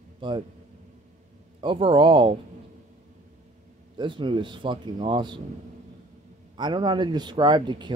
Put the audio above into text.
But overall, this movie is fucking awesome. I don't know how to describe The